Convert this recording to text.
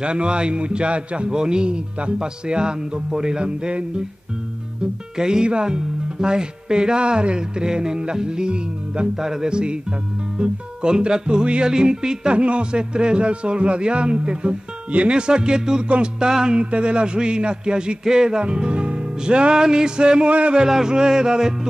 Ya no hay muchachas bonitas paseando por el andén que iban a esperar el tren en las lindas tardecitas. Contra tus vías limpitas no se estrella el sol radiante, y en esa quietud constante de las ruinas que allí quedan, ya ni se mueve la rueda de tu